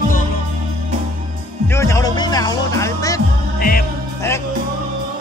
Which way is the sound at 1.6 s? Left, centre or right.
Centre.